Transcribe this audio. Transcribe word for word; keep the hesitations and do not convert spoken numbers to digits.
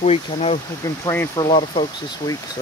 Week. I know I've been praying for a lot of folks this week, so.